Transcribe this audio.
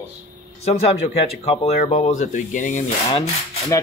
Sometimes you'll catch a couple air bubbles at the beginning and the end, and that